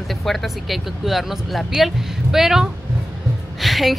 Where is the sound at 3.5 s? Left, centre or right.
Centre.